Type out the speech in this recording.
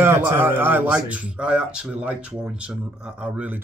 I actually liked Warrington. I really